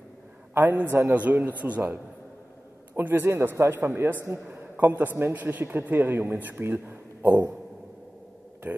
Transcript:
einen seiner Söhne zu salben. Und wir sehen das gleich beim ersten, kommt das menschliche Kriterium ins Spiel. Oh, der